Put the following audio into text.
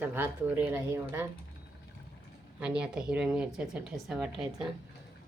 भात उरेल आहे एवढा. आणि आता हिरव्या मिरच्याचा ठेचा वाटायचा.